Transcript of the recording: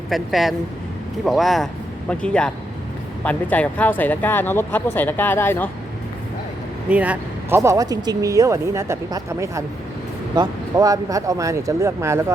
แฟนๆที่บอกว่าบางทีอยาก ปั่นไปจ่ายกับข้าวใส่ตะกร้าเนาะรถพับก็ใส่ตะกร้าได้เนาะ นี่นะฮะขอบอกว่าจริง ๆ มีเยอะกว่านี้นะ แต่พี่พัฒน์ทำไม่ทัน เนาะเพราะว่าพี่พัฒน์เอามาเนี่ยจะเลือกมาแล้วก็